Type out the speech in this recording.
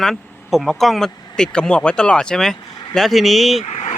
นั้นผมเอากล้องมาติดกับหมวกไว้ตลอดใช่ไหมแล้วทีนี้